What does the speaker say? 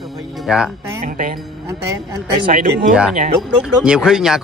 Dạ. Anten. Anten xoay đúng hướng đó nha. Đúng. Nhiều khi nhà.